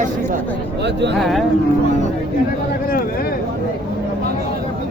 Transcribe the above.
হ্যাঁ।